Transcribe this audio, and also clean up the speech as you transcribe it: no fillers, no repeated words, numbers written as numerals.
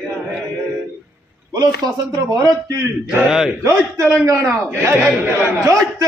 बोलो स्वतंत्र भारत की जय। जय तेलंगाना, जय।